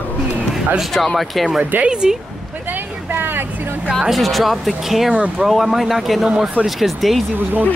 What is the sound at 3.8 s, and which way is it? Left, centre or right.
Speech, centre.